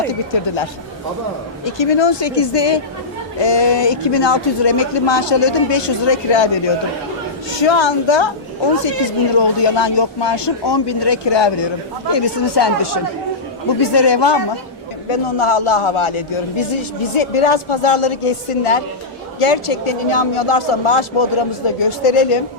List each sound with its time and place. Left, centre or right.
1.6 s speech: left
7.6 s speech: left
9.4 s speech: left
15.1 s a man's voice: left